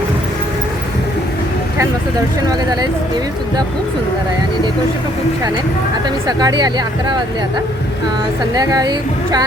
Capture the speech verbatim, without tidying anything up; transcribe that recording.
छान मस्त दर्शन वगैरे झालं आहे. देवीसुद्धा खूप सुंदर आहे आणि डेकोरेशन पण खूप छान आहे. आता मी सकाळी आले, अकरा वाजले आता. अं, संध्याकाळी खूप छान.